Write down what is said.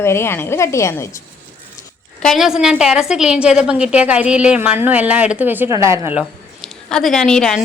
വരികയാണെങ്കിൽ കട്ട് ചെയ്യാമെന്ന് വെച്ചു. കഴിഞ്ഞ ദിവസം ഞാൻ ടെറസ് ക്ലീൻ ചെയ്തപ്പം കിട്ടിയ കരിയിലയും മണ്ണും എല്ലാം എടുത്ത് വെച്ചിട്ടുണ്ടായിരുന്നല്ലോ. അത് ഞാൻ ഈ